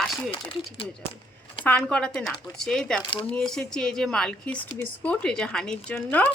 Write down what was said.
কাশি হয়েছে, এটা ঠিক হয়ে যাবে। স্নান করাতে না করছে। এই দেখো নিয়ে এসেছি এই যে মালকিস্ট বিস্কুট, এই যে হানির জন্য।